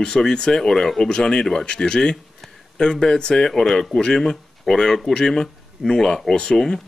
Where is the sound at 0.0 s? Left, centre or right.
Centre.